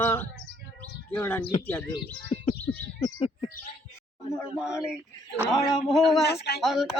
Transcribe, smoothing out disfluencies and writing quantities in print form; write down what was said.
કેવડા નીત્યા દેવું.